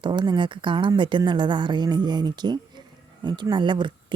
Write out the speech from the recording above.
നിങ്ങൾക്ക് കാണാൻ പറ്റുന്നുള്ളത് അറിയണില്ല എനിക്ക്. നല്ല വൃത്തി.